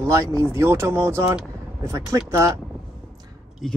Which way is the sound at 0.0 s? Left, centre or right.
Centre.